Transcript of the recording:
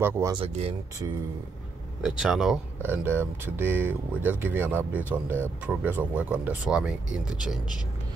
Back once again to the channel, and today we're just giving an update on the progress of work on the Suame Interchange.